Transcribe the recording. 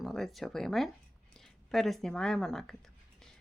Лицьовими, перезнімаємо накид.